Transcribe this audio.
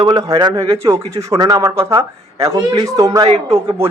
বলে হয়রান হয়ে গেছি, ও কিছু শোনে না আমার কথা। এখন প্লিজ তোমরাই একটু ওকে।